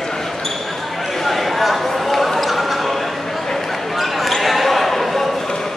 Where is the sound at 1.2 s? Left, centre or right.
Centre.